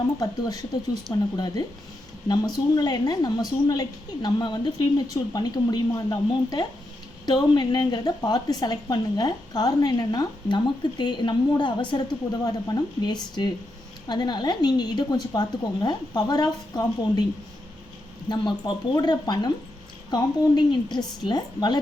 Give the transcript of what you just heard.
10 வருஷத்தை சூஸ் பண்ணக்கூடாது. நம்ம சூழ்நிலை என்ன, நம்ம சூழ்நிலைக்கு நம்ம வந்து ப்ரீ மெச்சூர் பண்ணிக்க முடியுமா அந்த அமௌண்ட்டை, டேர்ம் என்னங்கிறத பார்த்து செலக்ட் பண்ணுங்கள். காரணம் என்னென்னா, நம்மோட அவசரத்துக்கு உதவாத பணம் வேஸ்ட்டு. அதனால் நீங்கள் இதை கொஞ்சம் பார்த்துக்கோங்க. Power of compounding, நம்ம போடுற பணம் காம்பவுண்டிங் இன்ட்ரெஸ்ட்டில் வளர்ச்சி.